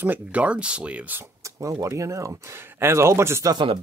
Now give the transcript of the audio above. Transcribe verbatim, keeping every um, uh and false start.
Guard sleeves. Well, what do you know? And there's a whole bunch of stuff on the